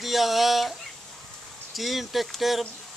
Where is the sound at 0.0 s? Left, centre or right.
Centre.